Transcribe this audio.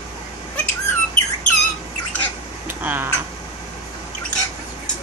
Ah.